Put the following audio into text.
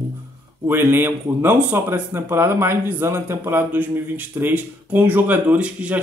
o elenco, não só para essa temporada, mas visando a temporada 2023, com jogadores que já